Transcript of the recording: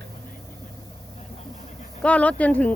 ก็รดจนถึง